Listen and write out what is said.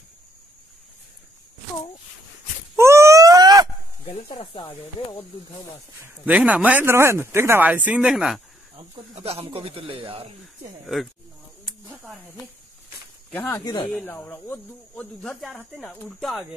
गलत रास्ता आ गए बे, और दूध मस्त। देखना महेंद्र महेंद्र देखना भाई, सीन देखना। हमको अबे हमको भी तो ले यार। नीचे है उधर कार है रे। कहाँ किधर? ये लावड़ा वो उधर जा रहे थे ना, उल्टा आ गए।